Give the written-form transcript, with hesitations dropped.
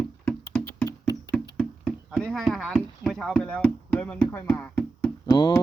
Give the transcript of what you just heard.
อันนี้ให้อาหารเมื่อเช้าไปแล้ว เลยมันไม่ค่อยมา อ๋อ